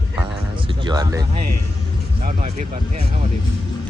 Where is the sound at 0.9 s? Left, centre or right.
Centre.